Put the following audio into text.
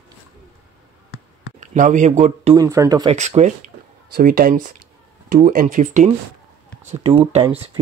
Now we have got 2 in front of x square, so we times 2 and 15. So 2 times